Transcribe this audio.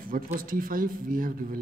What was T5? We have developed.